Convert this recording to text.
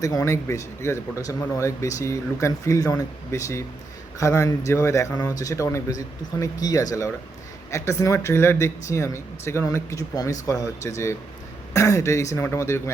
থেকে অনেক বেশি, ঠিক আছে? প্রোডাকশন ভ্যালু অনেক বেশি, লুক অ্যান্ড ফিলটা অনেক বেশি, খাদান যেভাবে দেখানো হচ্ছে সেটা অনেক বেশি। তুফানে কী আছে ল্যাওড়া? একটা সিনেমার ট্রেলার দেখছি আমি, সেখানে অনেক কিছু প্রমিস করা হচ্ছে যে এটা এই সিনেমাটার মধ্যে এরকম।